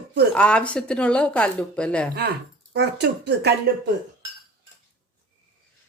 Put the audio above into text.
ഉപ്പ്. ആവശ്യത്തിനുള്ള കല്ലുപ്പ് അല്ലേ? ആ, കുറച്ച് ഉപ്പ്, കല്ലുപ്പ്.